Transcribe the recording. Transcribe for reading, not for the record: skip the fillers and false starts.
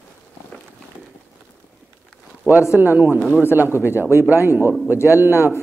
वअरसलना नूहन, नूह अलैहिस्सलाम को भेजा, व इब्राहिम और वजअलना।